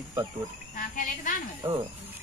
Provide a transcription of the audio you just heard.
පත්තුවට. ආ, කැලේට දානවද? ඔව්.